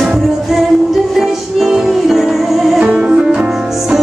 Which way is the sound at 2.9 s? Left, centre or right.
Right.